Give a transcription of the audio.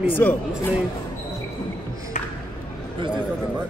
What's up? What's your name? Who's this fucking?